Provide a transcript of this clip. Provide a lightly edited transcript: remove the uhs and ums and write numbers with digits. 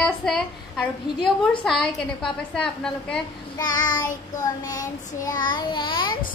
আছে আৰু ভিডিঅ'বোৰ চাই কেনেকুৱা পাইছে আপোনালোকে? Like, comment, share and.